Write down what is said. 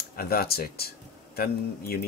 And that's it. Then you